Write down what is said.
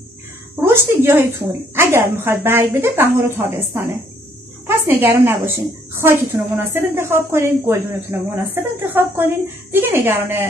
رشد گیاهتون اگر می‌خواد برگ بده بهار و تابستانه، پس نگران نباشین. خاکتون رو مناسب انتخاب کنین، گلدونتون رو مناسب انتخاب کنین، دیگه نگران.